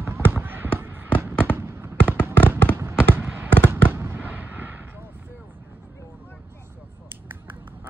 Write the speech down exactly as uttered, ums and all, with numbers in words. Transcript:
It's all fair when you're blowing a bunch of stuff up.